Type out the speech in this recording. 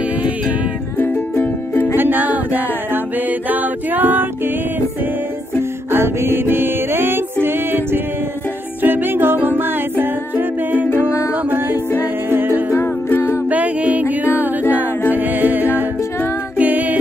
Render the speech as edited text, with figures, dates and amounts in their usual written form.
And now that I'm without your kisses, I'll be needing stitches, tripping over myself, tripping over myself, begging you to come help.